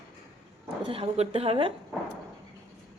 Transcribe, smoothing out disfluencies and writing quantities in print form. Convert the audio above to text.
কোথায় হাগু করতে হবে?